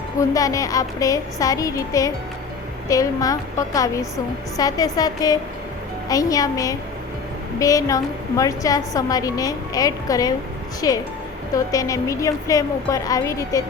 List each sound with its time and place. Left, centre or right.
0.2 s a woman's voice: centre